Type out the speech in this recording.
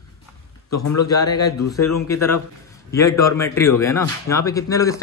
तो हम लोग जा रहे हैं दूसरे रूम की तरफ। ये डॉर्मेट्री हो गया ना, यहाँ पे कितने लोग?